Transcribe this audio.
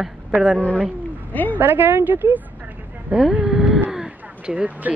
Perdónenme. ¿Van a querer un Yukis? Ah, Yuki.